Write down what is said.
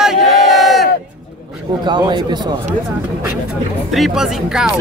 Com calma aí, pessoal. Tripas e cal.